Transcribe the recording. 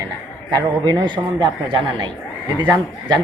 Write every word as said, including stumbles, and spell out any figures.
না, তার অভিনয় সম্বন্ধে আপনার জানা নাই। যদি জান।